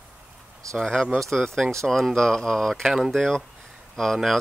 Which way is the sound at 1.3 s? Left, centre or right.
Centre.